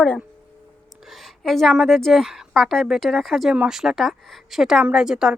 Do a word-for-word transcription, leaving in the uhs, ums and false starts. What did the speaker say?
এই যে আমাদের যে পাটায় বেটে রাখা যে মশলাটা, সেটা আমরা এই যে তরকারি।